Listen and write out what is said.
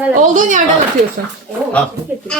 Olduğun yerden atıyorsun. Ha.